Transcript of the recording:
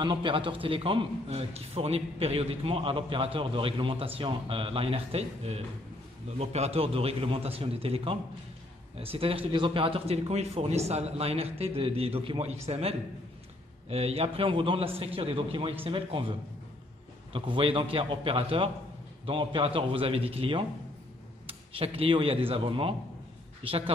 Un opérateur télécom qui fournit périodiquement à l'opérateur de réglementation, l'ANRT, l'opérateur de réglementation des télécoms. C'est-à-dire que les opérateurs télécoms, ils fournissent à l'ANRT des documents XML. Et après, on vous donne la structure des documents XML qu'on veut. Donc, vous voyez donc il y a opérateur. Dans opérateur, vous avez des clients. Chaque client, il y a des abonnements. Et chaque